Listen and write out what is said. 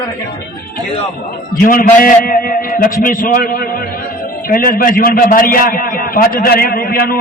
જીવણભાઈ લક્ષ્મી સોલ, કૈલાસભાઈ જીવણભાઈ બારિયા 5001 રૂપિયાનું.